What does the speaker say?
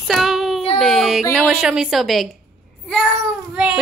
So big. Noah, show me so big. So big.